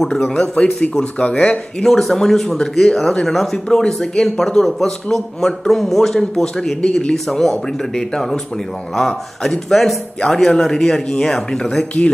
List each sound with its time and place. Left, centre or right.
0.0 s a man's voice: centre
0.3 s speech: centre
1.8 s a man's voice: centre
6.8 s speech: centre
7.2 s a man's voice: centre